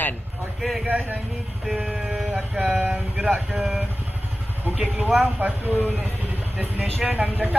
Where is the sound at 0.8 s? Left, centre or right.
Right.